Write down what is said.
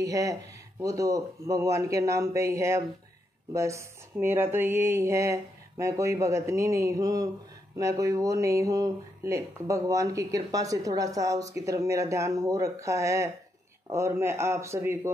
है, वो तो भगवान के नाम पे ही है। अब बस मेरा तो यही है, मैं कोई भगतनी नहीं हूँ, मैं कोई वो नहीं हूँ, भगवान की कृपा से थोड़ा सा उसकी तरफ मेरा ध्यान हो रखा है। और मैं आप सभी को।